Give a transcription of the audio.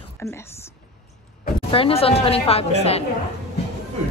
A mess. Phone is on 25%.